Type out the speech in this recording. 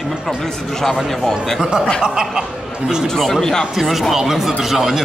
Imam problem zadržavanja vode. Imaš ti problem? Imaš problem zadržavanja.